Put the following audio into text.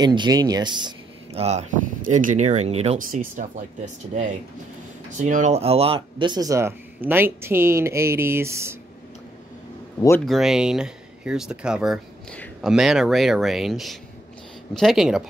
Ingenious engineering. You don't see stuff like this today. So, you know, a lot. This is a 1980s wood grain. Here's the cover. Amana Radarange. I'm taking it apart.